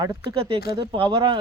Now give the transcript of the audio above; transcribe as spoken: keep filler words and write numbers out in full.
അടുത്തൊക്കെ തേക്കത് പവർ.